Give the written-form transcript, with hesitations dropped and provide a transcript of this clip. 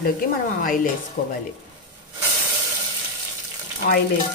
మనం ఆయిల్ వేసుకోవాలి. ఆయిల్.